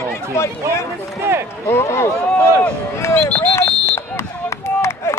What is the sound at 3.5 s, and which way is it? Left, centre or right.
Alarm, left.